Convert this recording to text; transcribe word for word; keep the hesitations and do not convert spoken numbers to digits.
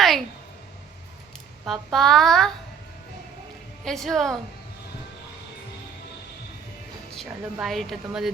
পাপা এসো, চলো বাইরেটা তোমাদের।